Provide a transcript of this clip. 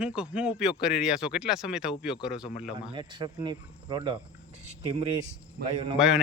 શું ઉપયોગ કરી રહ્યા છો? કેટલા સમયથી ઉપયોગ કરો છો મતલબમાં? નેટસર્ફની પ્રોડક્ટ સ્ટીમરીસ બાયો. બાયો.